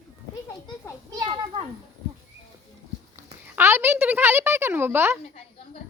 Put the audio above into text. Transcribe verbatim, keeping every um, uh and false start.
আলবিন, তুমি খালি পাই কেন বাবা?